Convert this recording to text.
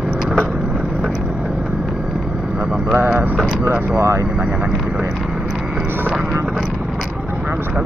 18, 19, wah ini tanjakannya kita lihat. Sangat curam sekali.